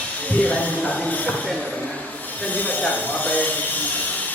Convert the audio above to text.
ที่อะไรมีสัตว์ที่มันเป็นเส้นแบบนี้นะเส้นที่มาจากหัวไป